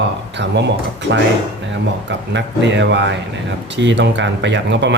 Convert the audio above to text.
ถามว่าเหมาะกับใครนะครับเหมาะกับนัก DIY นะครับที่ต้องการประหยัดงบประมาณ